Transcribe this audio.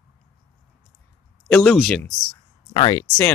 Illusions. All right, sand.